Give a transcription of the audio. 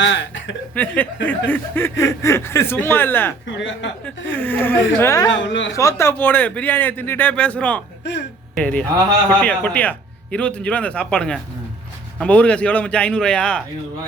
சும்மா இல்ல. சோத்தா போடு, பிரியாணியை தின்னுட்டே பேசுறோம். சரி, கொட்டியா கொட்டியா. 25 ரூபா அந்த சாப்பாடுங்க. நம்ம ஊருக்கு காசு எவ்வளோ மச்சான்? 500 ரூவாயா? 500 ரூபா.